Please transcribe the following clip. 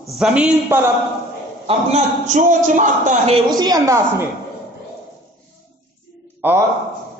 जमीन पर अपना चोंच मारता है उसी अंदाज में। और।